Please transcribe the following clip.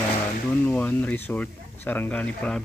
Don Juan Resort, Sarangani Province.